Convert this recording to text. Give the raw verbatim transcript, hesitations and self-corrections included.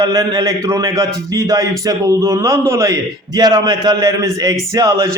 Elektronegatifliği daha yüksek olduğundan dolayı diğer ametallerimiz eksi alacak.